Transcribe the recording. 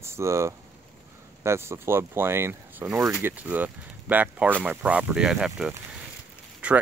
That's the floodplain. So in order to get to the back part of my property, I'd have to trek.